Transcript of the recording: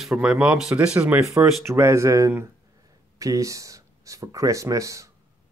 For my mom. So this is my first resin piece. It's for Christmas.